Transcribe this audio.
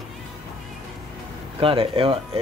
Cara,